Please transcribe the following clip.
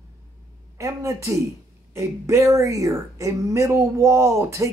Enmity, a barrier, a middle wall.